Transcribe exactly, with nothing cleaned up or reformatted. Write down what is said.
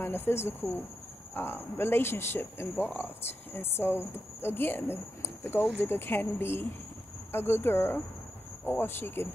A physical um, relationship involved. And so, again, the, the gold digger can be a good girl, or she can